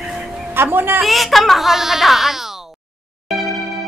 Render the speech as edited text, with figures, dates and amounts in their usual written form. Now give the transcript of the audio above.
Amo na. Di ka mahal nga daan.